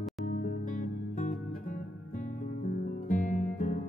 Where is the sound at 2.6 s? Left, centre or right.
Left.